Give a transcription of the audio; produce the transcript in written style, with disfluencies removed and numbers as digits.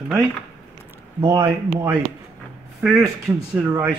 To me, my first consideration.